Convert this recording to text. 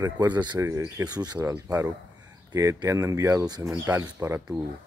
¿Recuerdas, Jesús Alfaro, que te han enviado sementales para tu